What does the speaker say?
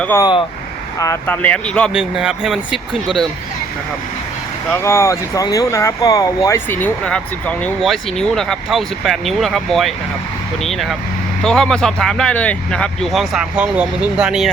แล้วก็ ตัดแหลมอีกรอบหนึ่งนะครับ ให้มันซิปขึ้นกว่าเดิมนะครับ แล้วก็ 12 นิ้วนะครับ ก็วอย4นิ้วนะครับ 12 นิ้ววอย4นิ้วนะครับ เท่า 18 นิ้วนะครับวอยนะครับ ตัวนี้นะครับ โทรเข้ามาสอบถามได้เลยนะครับ อยู่คลอง3คลองหลวงปทุมธานี